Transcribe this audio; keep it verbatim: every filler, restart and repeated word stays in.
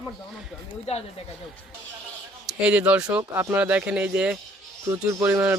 এই যে দর্শক, আপনারা দেখেন, এই যে প্রচুর পরিমাণে।